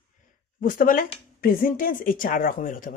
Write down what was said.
বুঝতে পারলে? Present tense এই চার রকমের হতে পারে।